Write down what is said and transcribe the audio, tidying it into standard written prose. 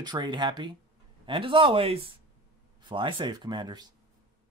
Trade happy. And as always, fly safe, Commanders.